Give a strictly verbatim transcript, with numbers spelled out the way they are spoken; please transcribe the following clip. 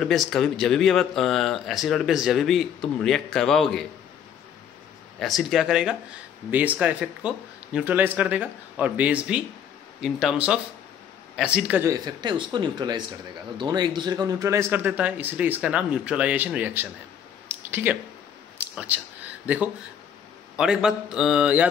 Base कभी जब भी एसिड और बेस जब भी तुम रिएक्ट करवाओगे, एसिड क्या करेगा, बेस का इफेक्ट को न्यूट्रलाइज कर देगा और बेस भी in terms of acid का जो इफेक्ट है उसको न्यूट्रलाइज कर देगा। तो दोनों एक दूसरे को न्यूट्रलाइज कर देता है, इसलिए इसका नाम न्यूट्रलाइजेशन रिएक्शन है। ठीक है। अच्छा देखो, और एक बात याद।